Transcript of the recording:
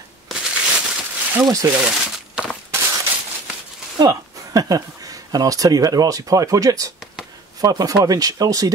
I always do that one. Ah, and I was telling you about the Raspberry Pi project. 5.5 inch LCD.